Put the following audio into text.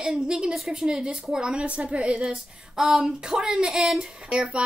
And link in description to the Discord. I'm gonna separate this. Conan and verify.